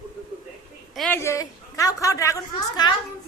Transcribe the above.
এই যে খাও খাও, ড্রাগন ফ্রুটস খাও।